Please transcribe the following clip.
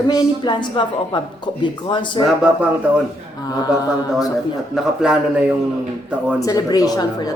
May any plans ba of a big concert? Mahaba pa ang taon. Mahaba pa ang taon at nakaplano na yung taon. Celebration for the